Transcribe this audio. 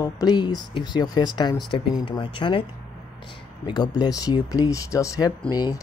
Please, if it's your first time stepping into my channel, may God bless you. Please just help me.